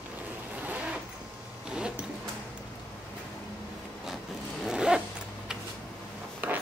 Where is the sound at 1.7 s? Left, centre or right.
Centre.